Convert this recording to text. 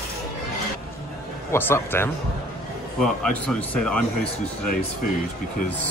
What's up, Dan? Well, I just wanted to say that I'm hosting today's food because